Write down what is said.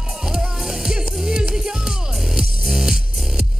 All right, let's get some music on.